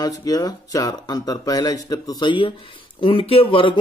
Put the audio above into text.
5 गया 4 अंतर, पहला स्टेप तो सही है। उनके वर्गों।